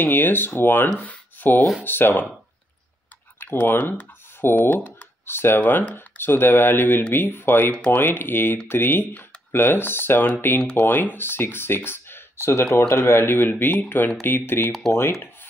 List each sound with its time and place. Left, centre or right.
0.0 s speech: left
0.9 s a sound: left
1.9 s speech: left
3.3 s typing: left
4.6 s speech: left
10.6 s speech: centre
11.1 s speech: left